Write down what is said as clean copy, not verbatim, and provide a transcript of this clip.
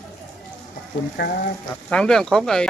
ขอบคุณครับ ตามเรื่องของไอ้